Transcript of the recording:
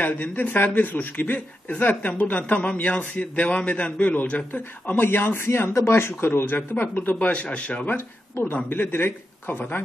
Geldiğinde serbest uç gibi. Zaten buradan tamam devam eden böyle olacaktı. Ama yansıyan da baş yukarı olacaktı. Bak burada baş aşağı var. Buradan bile direkt kafadan.